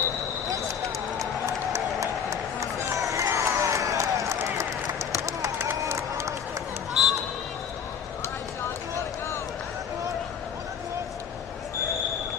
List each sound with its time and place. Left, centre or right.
1.2 s crowd: right
5.2 s run: right
5.7 s crowd: right
6.9 s run: centre